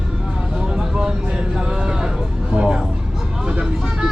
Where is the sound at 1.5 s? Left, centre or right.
Centre.